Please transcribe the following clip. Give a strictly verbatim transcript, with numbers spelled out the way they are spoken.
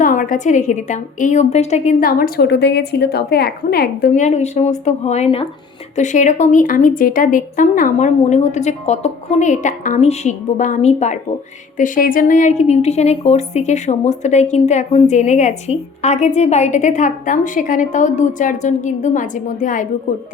আমার কাছে রেখে দিতাম। এই অভ্যেসটা কিন্তু আমার ছোটো থেকে ছিল, তবে এখন একদমই আর ওই সমস্ত হয় না। তো সেরকমই আমি যেটা দেখতাম না, আমার মনে হতো যে কতক্ষণে এটা আমি শিখবো বা আমি পারবো। তো সেই জন্যই আর কি বিউটিশিয়ানের কোর্স শিখে সমস্তটাই কিন্তু এখন জেনে গেছি। আগে যে বাড়িটাতে থাকতাম সেখানে তাও দু চারজন কিন্তু মাঝে মধ্যে আইব্রো করতে।